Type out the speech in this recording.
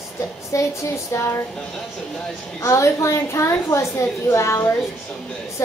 Stay 2-star. I'll be playing Conquest in a few hours.